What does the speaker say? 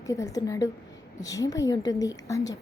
వెళ్తున్నాడు, ఏమై ఉంటుంది అని చెప్పి.